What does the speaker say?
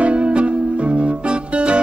(no speech)